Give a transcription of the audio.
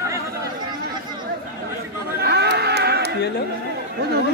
কি হলো?